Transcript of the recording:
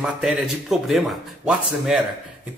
Matéria de problema, what's the matter?